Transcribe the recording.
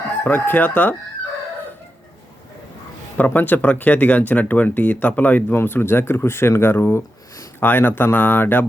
ప్రపంచ ప్రఖ్యాతిగాంచినటువంటి తబలా విద్వాంసులు జాకిర్ హుస్సేన్ గారు ఆయన తన